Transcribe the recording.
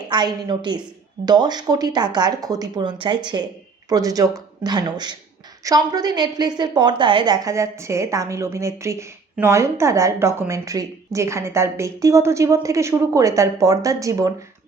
আইনি নোটিশ, 10 কোটি টাকার ক্ষতিপূরণ চাইছে প্রযোজক ধনুষ। সম্প্রতি নেটফ্লিক্সের পর্দায় দেখা যাচ্ছে তামিল অভিনেত্রী নয়নতারার ডকুমেন্টারি, যেখানে তার ব্যক্তিগত জীবন থেকে শুরু করে তার পর্দার জীবন।